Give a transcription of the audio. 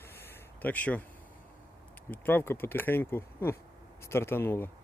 Так що відправка потихеньку, ну, стартанула.